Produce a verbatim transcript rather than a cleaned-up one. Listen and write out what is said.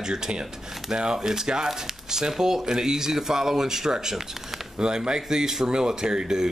Your tent. Now, it's got simple and easy to follow instructions. And they make these for military dudes.